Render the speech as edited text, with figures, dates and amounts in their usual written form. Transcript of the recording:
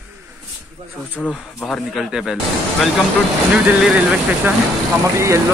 तो चलो बाहर निकलते हैं पहले। Welcome to New Delhi railway station. हम अभी येलो।